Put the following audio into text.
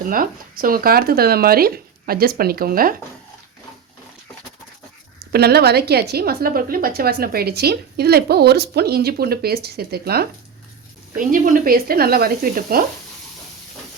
தான். ஸோ உங்கள் காரத்துக்கு தகுந்த மாதிரி அட்ஜஸ்ட் பண்ணிக்கோங்க. இப்போ நல்லா வதக்கியாச்சு. மசாலா பொருட்களையும் பச்சை வாசனை போயிடுச்சு. இதில் இப்போ ஒரு ஸ்பூன் இஞ்சி பூண்டு பேஸ்ட் சேர்த்துக்கலாம். இப்போ இஞ்சி பூண்டு பேஸ்ட்டை நல்லா வதக்கி விட்டுப்போம்.